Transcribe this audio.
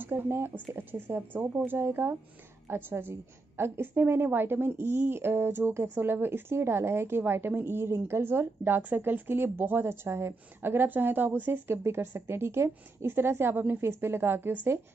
करना है, उससे अच्छे से अब्जॉर्ब हो जाएगा। अच्छा जी, अब इसमें मैंने विटामिन ई जो कैप्सूल है वो इसलिए डाला है कि vitamin E wrinkles और डार्क सर्कल्स के लिए बहुत अच्छा है। अगर आप चाहें तो आप उसे स्किप भी कर सकते हैं, ठीक है। इस तरह से आप अपने फेस पे लगा के उसे